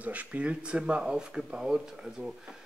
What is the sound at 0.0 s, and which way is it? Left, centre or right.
Speech, right.